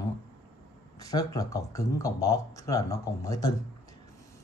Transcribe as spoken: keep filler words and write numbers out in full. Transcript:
Rất là còn cứng, còn bót, tức là nó còn mới tinh.